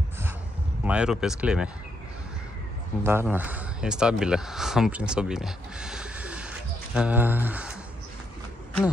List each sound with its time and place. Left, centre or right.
0.8 s speech: centre
3.0 s speech: centre